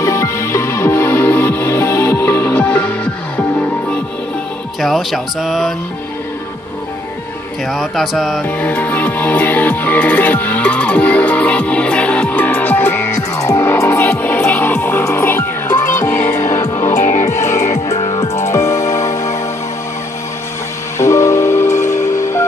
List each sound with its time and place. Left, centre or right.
0.0 s music: left
2.5 s music: centre
4.7 s speech: centre
7.7 s speech: centre
8.5 s music: left
13.4 s music: left
13.7 s music: left
21.0 s music: left